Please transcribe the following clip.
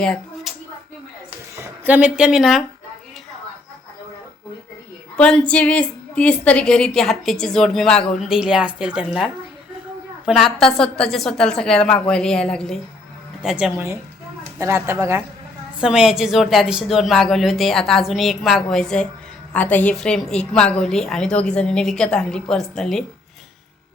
कमीत कमी ना 25-30 तरी घरी ती हत्तीची जोड मी मागवून दिली असतील त्यांना. पण आत्ता स्वतःच्या स्वतःला सगळ्याला मागवायला यायला लागले त्याच्यामुळे. तर आता बघा, समयाची जोड त्या दिवशी दोन मागवले होते, आता अजूनही एक मागवायचं आहे. आता ही फ्रेम एक मागवली आणि दोघी जणींनी विकत आणली पर्सनली.